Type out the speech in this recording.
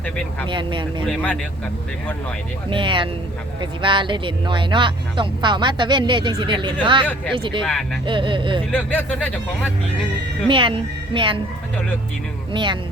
แต่เป็นครับ แม่นแม่นแม่น ผู้ใดมาเด็กก็ได้ม่วนหน่อยดิ แม่น ครับ ก็สิว่าได้เล่นหน่อยเนาะต้องเฝ้ามาตะเว้นเด้จังสิได้เล่นเนาะจังสิได้ บ้านนะ เออเออเออ สิเลิกเรียกต้นได้เจ้าของมาตีหนึ่ง แม่นแม่น เขาเจ้าเลิกตีหนึ่ง แม่น